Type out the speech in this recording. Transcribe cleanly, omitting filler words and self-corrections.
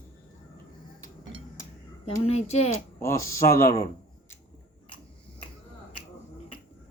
কেমন হয়েছে? অসাধারণ।